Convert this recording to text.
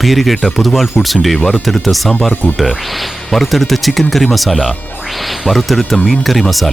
പേരുകേട്ട പൊതുവാൾ ഫുഡ്സിന്റെ വറുത്തെടുത്ത സാമ്പാർ കൂട്ട്, വറുത്തെടുത്ത ചിക്കൻ കറി മസാല, വറുത്തെടുത്ത മീൻ കറി മസാല.